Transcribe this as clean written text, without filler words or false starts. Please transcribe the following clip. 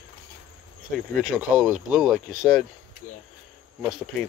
It's like if the original color was blue, like you said. Yeah. Must have painted.